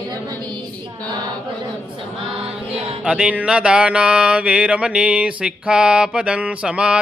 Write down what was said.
Adinnādānā veramaṇī sikkhāpadaṃ samādiyāmi.